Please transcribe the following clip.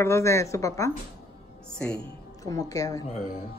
¿Recuerdos de su papá? Sí. ¿Cómo que? A ver. A ver.